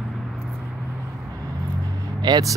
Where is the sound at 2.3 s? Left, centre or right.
Right.